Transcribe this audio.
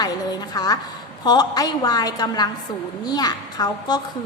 เลยนะคะ เพราะไอ้ y กำลังศูนย์เนี่ยเขาก็คือ